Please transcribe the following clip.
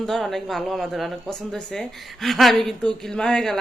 অনেক ভালো, আমাদের অনেক পছন্দ হয়েছে। আমি কিন্তু উকিল মা হয়ে গেলাম।